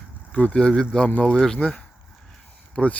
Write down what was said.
Тут я віддам належне.